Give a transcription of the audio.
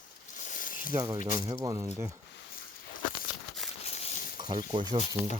시작을 좀 해보는데 갈 곳이 없습니다.